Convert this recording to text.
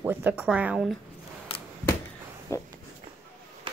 With the crown.